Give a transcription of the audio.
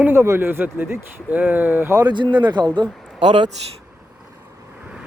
Bunu da böyle özetledik. Haricinde ne kaldı? Araç.